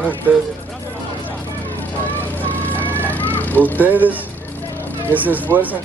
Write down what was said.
Ustedes que se esfuerzan.